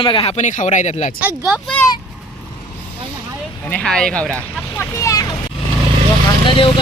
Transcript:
बघा, हा पण एक हावरा आहे त्यातलाच. आणि हा एक हावरा. कांदा देऊ.